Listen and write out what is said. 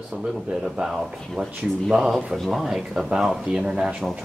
A little bit about what you love and like about the International.